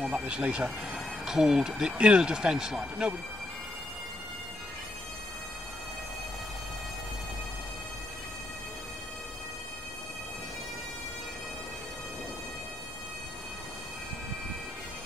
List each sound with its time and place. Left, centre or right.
0.0 s speech: right
0.9 s speech: centre